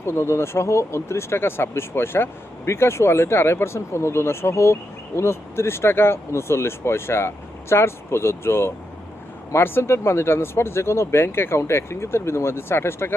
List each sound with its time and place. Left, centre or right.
0.0 s speech: left